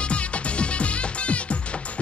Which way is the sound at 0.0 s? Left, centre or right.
Left.